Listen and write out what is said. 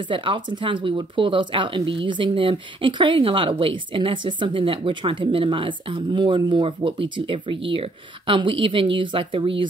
That oftentimes we would pull those out and be using them and creating a lot of waste. And that's just something that we're trying to minimize more and more of what we do every year. We even use like the reusable